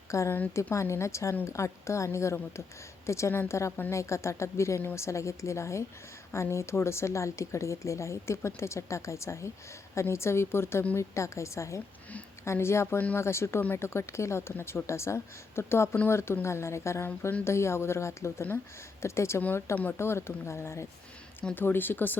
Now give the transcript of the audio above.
कारण ते पाणी ना छान आटतं आणि गरम होतं. त्याच्यानंतर आपण ना एका ताटात बिर्याणी मसाला घेतलेला आहे आणि थोडंसं लाल तिखट घेतलेलं आहे, ते पण त्याच्यात टाकायचं आहे आणि चवीपुरतं मीठ टाकायचं आहे. आणि जे आपण मगाशी टोमॅटो कट केला होता ना छोटासा, तर तो आपण वरतून घालणार आहे, कारण आपण दही अगोदर घातलं होतं ना, तर त्याच्यामुळं टोमॅटो वरतून घालणार आहे. आणि थोडीशी कसं.